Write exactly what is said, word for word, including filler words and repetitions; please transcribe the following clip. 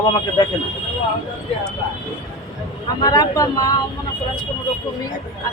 বাবা মাকে দেখে না? আমার আব্বা মা মনে করেন কোনো রকমই।